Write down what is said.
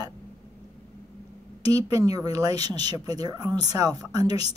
Deepen your relationship with your own self. Understand.